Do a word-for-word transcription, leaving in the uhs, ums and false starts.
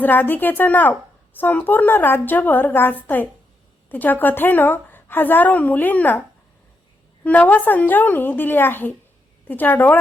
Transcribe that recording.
राधिकेचं नाव संपूर्ण राज्यभर गाजतंय. तिच्या कथेनं हजारो मुलींना नवसंजीवनी दिली आहे. तिच्या डोळ्यात.